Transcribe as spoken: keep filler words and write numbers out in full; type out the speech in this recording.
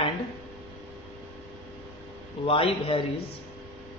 And y varies.